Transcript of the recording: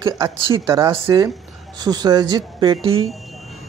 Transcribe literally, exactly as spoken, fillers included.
अच्छी तरह से सुसज्जित पेटी।